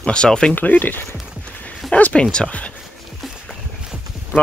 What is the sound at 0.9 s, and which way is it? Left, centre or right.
Speech, left.